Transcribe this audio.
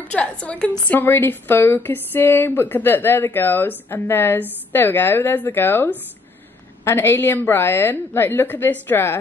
Chat so I can see. Not really focusing, but they're the girls, and there we go, there's the girls. And Ailey and Brian. Like, look at this dress.